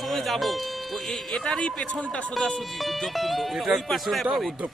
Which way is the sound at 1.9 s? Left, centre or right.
Left.